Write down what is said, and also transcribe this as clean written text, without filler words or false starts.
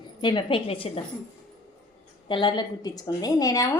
మేము పైకి లేచిద్దాం. తెల్లారిలో కుట్టించుకుంది. నేనేమో.